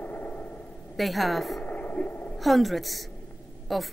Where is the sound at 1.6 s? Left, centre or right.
Left.